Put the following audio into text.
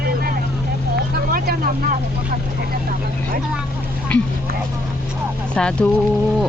สาธุ